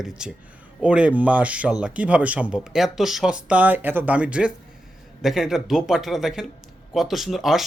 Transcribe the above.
দিচ্ছে। ওরে মাশাল্লাহ, কিভাবে সম্ভব এত সস্তায় এত দামি ড্রেস? দেখেন এটা দোপাট্টাটা দেখেন কত সুন্দর।